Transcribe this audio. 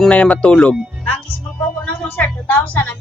Na matulog? Ang small kubo na mo, sir, 2,000. Ang